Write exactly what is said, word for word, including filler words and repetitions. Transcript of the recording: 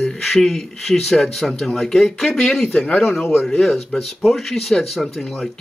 She, she said something like, it could be anything, I don't know what it is, but suppose she said something like,